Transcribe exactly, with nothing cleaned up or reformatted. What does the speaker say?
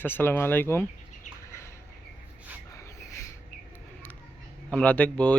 আসসালামু আলাইকুম। আমরা দেখব।